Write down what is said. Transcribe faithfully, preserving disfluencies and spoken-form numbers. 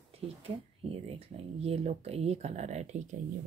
ठीक है। ये देख लें, ये लोग ये कलर है, ठीक है, ये।